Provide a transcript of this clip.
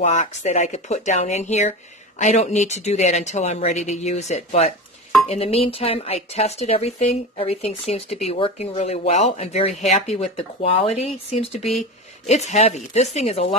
Wox that I could put down in here. I don't need to do that until I'm ready to use it, but in the meantime, I tested everything. Everything seems to be working really well. I'm very happy with the quality. Seems to be, it's heavy. This thing is a lot.